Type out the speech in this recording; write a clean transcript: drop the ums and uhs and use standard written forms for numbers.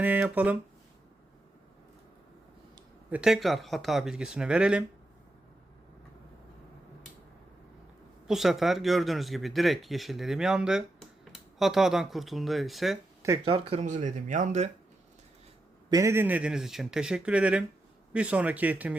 Yapalım. Ve tekrar hata bilgisini verelim. Bu sefer gördüğünüz gibi direkt yeşil ledim yandı. Hatadan kurtulduğunda ise tekrar kırmızı ledim yandı. Beni dinlediğiniz için teşekkür ederim. Bir sonraki eğitim